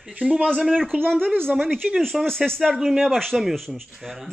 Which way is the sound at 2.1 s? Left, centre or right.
Centre.